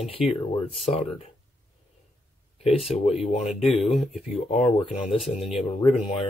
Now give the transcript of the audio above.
And here where it's soldered. Okay, so what you want to do if you are working on this and then you have a ribbon wire